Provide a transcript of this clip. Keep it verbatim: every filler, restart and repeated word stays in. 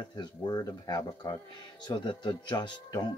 His word of Habakkuk, so that the just don't.